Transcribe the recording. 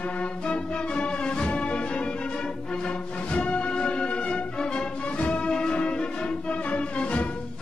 (no speech)